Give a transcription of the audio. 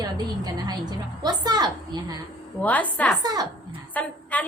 เราได้ยินกันนะคะ อย่างเช่นว่า What's up เนี่ยค่ะ What's up? What's up นะคะ Some